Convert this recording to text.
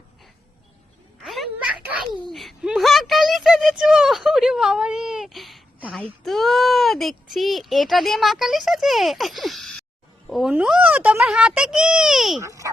মা কালী সেজেছো? ওরে বাবা রে, তাই তো দেখছি, এটা দিয়ে মা কালী সাজে। অনু, তোমার হাতে কি?